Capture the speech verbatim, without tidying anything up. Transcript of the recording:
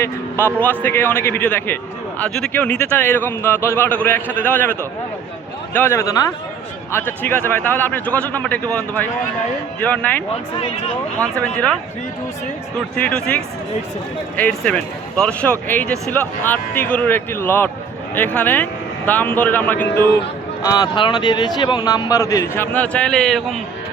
বা প্রবাস থেকে অনেকে ভিডিও দেখে। আর যদি কেউ নিতে চায় এরকম দশ বারোটা করে একসাথে দেওয়া যাবে তো? দেওয়া যাবে তো না? আচ্ছা ঠিক আছে ভাই, তাহলে আপনি যোগাযোগ নাম্বারটা একটু বলেন তো ভাই। Zero nine one seven zero one seven zero three two six two three two six eight seven eight seven. দর্শক, এই যে ছিল আটটি গরুর একটি লট, এখানে দাম দরের আমরা কিন্তু আহ, ধারণা দিয়ে দিয়েছি এবং নাম্বারও দিয়ে দিয়েছি। আপনারা চাইলে এরকম।